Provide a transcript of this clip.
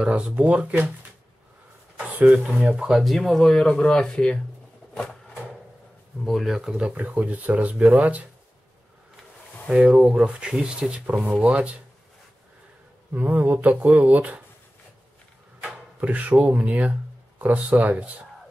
Разборки. Все это необходимо в аэрографии. Более, когда приходится разбирать аэрограф, чистить, промывать. Ну и вот такой вот пришел мне красавец.